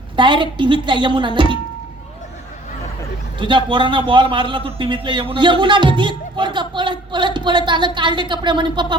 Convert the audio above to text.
Direct टीव्हीतल्या Yamuna नदीत. तुझ्या पोरांना बॉल मारला, तू टीव्हीतल्या यमुना यमुना नदीत. पोरगा पळत पळत पळत आलं, काढले कपडे, म्हणे पप्पा.